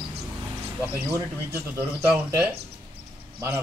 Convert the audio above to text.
ఒక యూనిట్ విద్యుత్ దొరుకుతూ ఉంటే మన.